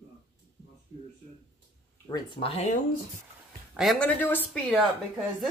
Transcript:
Rinse my hands. I am going to do a speed up because this